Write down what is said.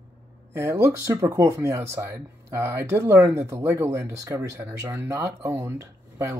And it looks super cool from the outside. I did learn that the Legoland Discovery Centers are not owned by